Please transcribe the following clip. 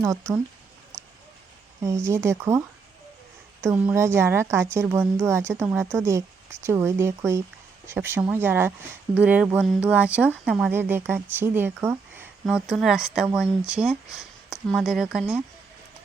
নতুন। এই যে দেখো, তোমরা যারা কাছের বন্ধু আছো তোমরা তো দেখছো, ওই দেখোই সবসময়। যারা দূরের বন্ধু আছো তোমাদের দেখাচ্ছি, দেখো নতুন রাস্তা বনছে আমাদের ওখানে।